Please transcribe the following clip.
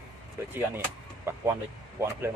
ដូចជាអានេះប៉ះពាល់ដូចពាន់ភ្លើង។